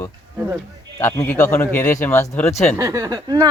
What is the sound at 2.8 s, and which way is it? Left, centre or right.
Speech, right.